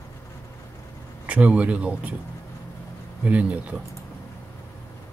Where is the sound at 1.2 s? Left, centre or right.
Centre.